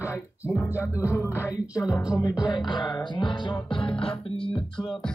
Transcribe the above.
Like, moved out the hood, now you tryna pull me back, right? My junk get the pumping in the club.